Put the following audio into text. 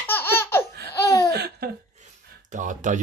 Da.